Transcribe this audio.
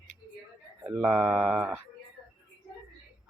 எல்லா.